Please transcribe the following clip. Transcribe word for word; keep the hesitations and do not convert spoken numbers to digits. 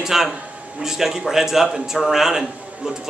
Time, we just gotta keep our heads up and turn around and look to play.